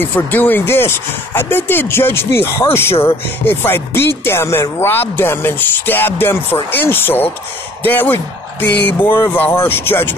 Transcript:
For doing this. I bet they'd judge me harsher if I beat them and robbed them and stabbed them for insult. That would be more of a harsh judgment.